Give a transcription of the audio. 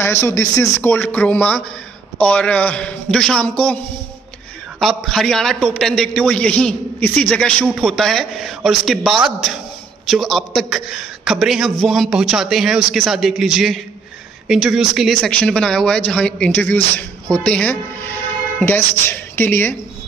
है। So this is called Croma. और जो शाम को आप हरियाणा टॉप 10 देखते हो यही इसी जगह शूट होता है और उसके बाद जो आप तक खबरें हैं वो हम पहुंचाते हैं। उसके साथ देख लीजिए इंटरव्यूज़ के लिए सेक्शन बनाया हुआ है जहां इंटरव्यूज़ होते हैं गेस्ट के लिए।